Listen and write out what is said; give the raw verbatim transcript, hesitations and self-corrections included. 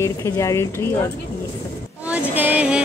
खेजारी tree और ये सब। पहुंच गए हैं।